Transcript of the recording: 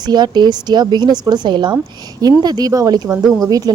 ஈஸியாக டேஸ்டியாக பிகினர்ஸ் கூட செய்யலாம். இந்த தீபாவளிக்கு வந்து உங்கள் வீட்டில்.